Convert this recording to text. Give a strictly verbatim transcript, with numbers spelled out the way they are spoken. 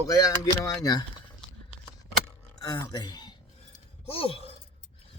Kaya ang ginawa niya, ah, okay. Whew.